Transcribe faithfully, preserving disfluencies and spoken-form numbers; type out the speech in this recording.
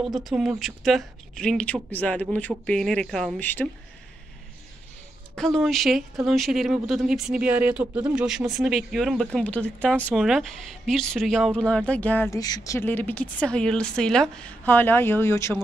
O da tomurcukta. Rengi çok güzeldi. Bunu çok beğenerek almıştım. Kalonşe. Kalonşelerimi budadım. Hepsini bir araya topladım. Coşmasını bekliyorum. Bakın budadıktan sonra bir sürü yavrular da geldi. Şu kirleri bir gitse hayırlısıyla, hala yağıyor çamur.